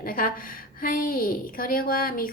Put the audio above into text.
นะคะ ให้เขาเรียกว่ามี